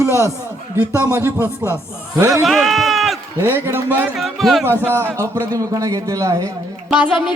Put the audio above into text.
Class, Gita माझी first class. Very good, एक number. खूप असा अप्रतिम उखाणा घेतलेला आहे. माझा मी.